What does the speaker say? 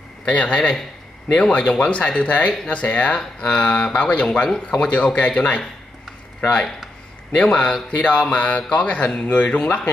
Cả nhà thấy đây, nếu mà dòng quấn sai tư thế nó sẽ báo cái dòng quấn không có chữ OK chỗ này. Rồi nếu mà khi đo mà có cái hình người rung lắc.